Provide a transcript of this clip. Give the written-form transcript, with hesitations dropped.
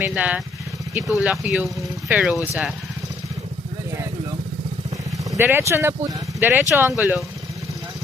Na itulak yung Feroza. Yan. Diretso na po. Diretso ang gulong.